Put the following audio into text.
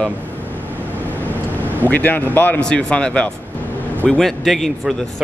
We'll get down to the bottom and see if we find that valve. We went digging for the